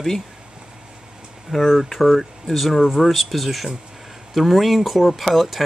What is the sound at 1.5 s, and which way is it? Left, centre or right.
Speech, centre.